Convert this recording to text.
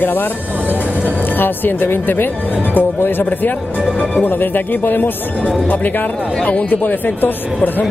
Grabar a 720p, como podéis apreciar. Y bueno, desde aquí podemos aplicar algún tipo de efectos, por ejemplo.